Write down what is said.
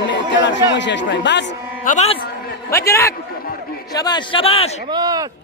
খেলার সময় শেষ প্রায়। বাস, শাবাশ, বাজে রাখ। শাবাশ, শাবাশ।